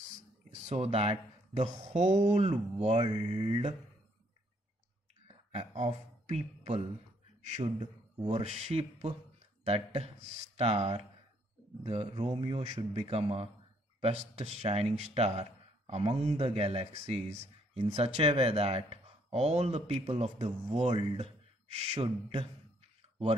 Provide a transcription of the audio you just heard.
So that the whole world of people should worship that star. The Romeo should become a best shining star among the galaxies in such a way that all the people of the world should.